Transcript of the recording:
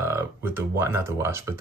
With the not the wash, but